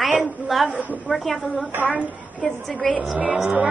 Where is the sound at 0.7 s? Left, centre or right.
Right.